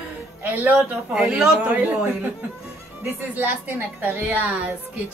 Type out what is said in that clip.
A lot of olive A lot of oil. Oil. This is Lasti Nektaria's kitchen.